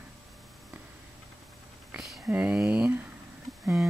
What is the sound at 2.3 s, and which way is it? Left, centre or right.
Speech, right.